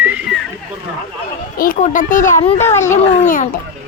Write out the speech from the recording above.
ഈ കൂട്ടത്തിൽ രണ്ട് വലിയ മൂങ്ങയുണ്ട്.